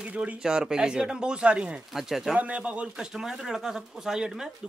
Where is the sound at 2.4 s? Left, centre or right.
Right.